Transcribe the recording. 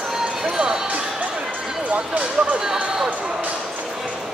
태훈아, 이 손을 뒤로 완전 올라가야 돼, 낙구까지.